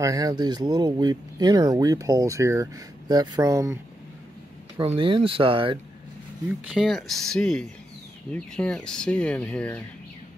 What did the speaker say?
I have these little inner weep holes here that from the inside you can't see. You can't see in here.